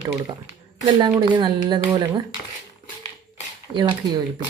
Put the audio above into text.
ഇട്ട് കൊടുക്കാം. ഇതെല്ലാം കൂടി ഇനി നല്ലതുപോലെ അങ്ങ് ഇളക്കി യോജിപ്പിക്കും.